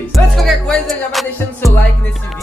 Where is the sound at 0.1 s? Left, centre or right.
Centre.